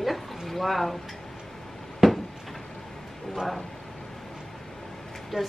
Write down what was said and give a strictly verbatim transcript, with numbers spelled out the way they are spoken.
Wow, wow.